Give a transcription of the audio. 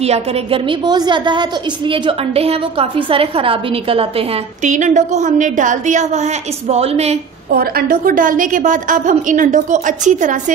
किया करें। गर्मी बहुत ज़्यादा है तो इसलिए जो अंडे हैं वो काफ़ी सारे ख़राब भी निकल आते हैं। 3 अंडों को हमने डाल दिया हुआ है इस बाउल में और अंडों को डालने के बाद अब हम इन अंडों को अच्छी तरह से